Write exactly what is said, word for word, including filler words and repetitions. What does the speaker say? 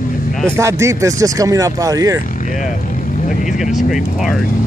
It's not, it's not deep. It's just coming up out here. Yeah. Look, he's gonna scrape hard.